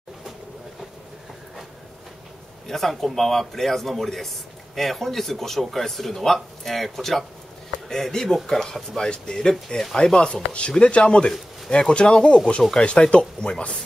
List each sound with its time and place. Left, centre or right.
2.7 s a man's voice: centre; by 13.7 s left